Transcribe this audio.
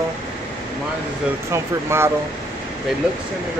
Mine is a comfort model. They look similar.